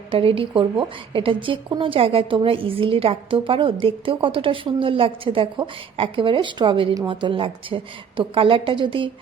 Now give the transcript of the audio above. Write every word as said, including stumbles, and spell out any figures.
Ready করব। এটা যে কোনো জায়গায় তোমরা ইজিলি রাখতেও পারো, দেখতেও কতটা সুন্দর লাগছে দেখো, একেবারে স্ট্রবেরির মতন লাগছে। তো কালারটা যদি